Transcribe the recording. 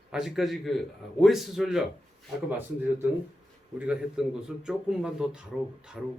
아직까지 그 OS 전략 아까 말씀드렸던 우리가 했던 것을 조금만 더 다루고.